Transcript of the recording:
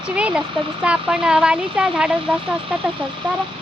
वेल असतं, जसं आपण वालीचा झाड जसं असतं तसंच. तर.